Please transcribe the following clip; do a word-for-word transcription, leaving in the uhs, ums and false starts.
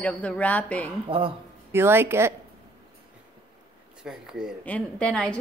Of the wrapping. Oh. You like it? It's very creative. And then I just